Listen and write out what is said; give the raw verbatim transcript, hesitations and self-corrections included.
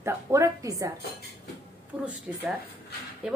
তা ওর এক টিচার, পুরুষ টিচার।